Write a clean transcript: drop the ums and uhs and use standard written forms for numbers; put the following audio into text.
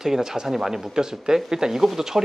주택이나 자산이 많이 묶였을 때 일단 이것부터 처리.